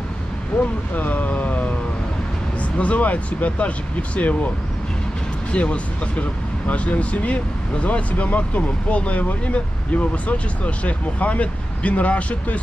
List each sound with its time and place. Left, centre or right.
0.9 s speech: left
5.5 s speech: left